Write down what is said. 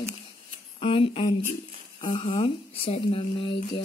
I'm Andy. Uh-huh, said Mermaid.